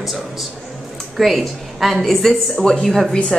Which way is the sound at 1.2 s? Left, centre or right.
Centre.